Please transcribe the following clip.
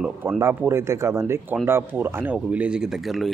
కొండాపూర్ అయితే కాదండి, కొండాపూర్ అనే ఒక విలేజ్కి దగ్గరలో.